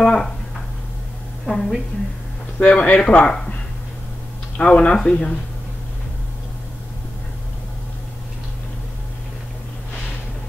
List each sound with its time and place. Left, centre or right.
0.0 s a sound: centre
1.4 s a woman's voice: centre
2.6 s speech: left
4.6 s speech: left